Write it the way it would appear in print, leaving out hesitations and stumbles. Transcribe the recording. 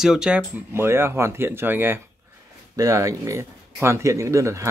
Siêu chép mới hoàn thiện cho anh em. Đây là những cái hoàn thiện những đơn đặt hàng.